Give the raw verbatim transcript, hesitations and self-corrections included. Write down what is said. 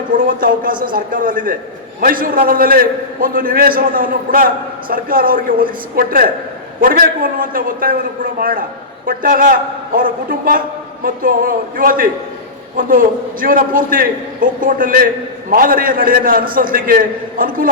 ಕೊಡುವಂಥ ಅವಕಾಶ ಸರ್ಕಾರದಲ್ಲಿದೆ. ಮೈಸೂರು ನಗರದಲ್ಲಿ ಒಂದು ನಿವೇಶನವನ್ನು ಕೂಡ ಸರ್ಕಾರ ಅವರಿಗೆ ಒದಗಿಸಿಕೊಟ್ರೆ, ಕೊಡಬೇಕು ಅನ್ನುವಂಥ ಒತ್ತಾಯವನ್ನು ಕೂಡ ಮಾಡೋಣ. ಕೊಟ್ಟಾಗ ಅವರ ಕುಟುಂಬ ಮತ್ತು ಅವರ ಯುವತಿ ಒಂದು ಜೀವನ ಪೂರ್ತಿ ಒಕ್ಕೋಟಲ್ಲಿ ಮಾದರಿಯ ನಡೆಯನ್ನು ಅನುಸರಿಸಲಿಕ್ಕೆ ಅನುಕೂಲ.